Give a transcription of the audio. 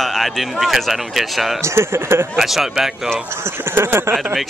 I didn't because I don't get shot. I shot back though. I had to make